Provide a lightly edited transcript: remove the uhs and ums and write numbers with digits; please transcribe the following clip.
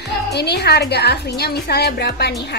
Ini harga aslinya misalnya berapa nih?